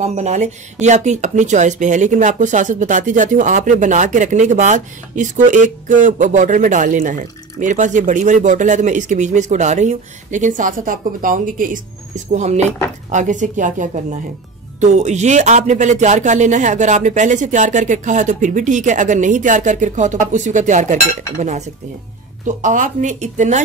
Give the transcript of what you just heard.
कम बना लें, ये आपकी अपनी चॉइस पे है। लेकिन मैं आपको साथ साथ बताती जाती हूँ, आपने बना के रखने के बाद इसको एक बॉटल में डाल लेना है। मेरे पास ये बड़ी वाली बॉटल है तो मैं इसके बीच में इसको डाल रही हूँ, लेकिन साथ साथ आपको बताऊंगी कि इसको हमने आगे से क्या क्या करना है। तो ये आपने पहले तैयार कर लेना है। अगर आपने पहले से तैयार करके रखा है तो फिर भी ठीक है, अगर नहीं तैयार करके रखा हो तो आप उसी का तैयार करके बना सकते हैं। तो आपने इतना